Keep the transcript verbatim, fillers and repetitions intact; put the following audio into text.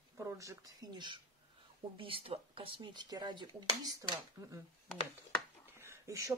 Project Finish. Убийство косметики ради убийства. М-м, нет. Еще.